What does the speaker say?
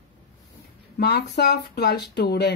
Marks of 12 students.